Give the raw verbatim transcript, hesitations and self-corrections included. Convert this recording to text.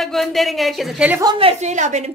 Gönderin herkese. Telefon ver Süheyla benim.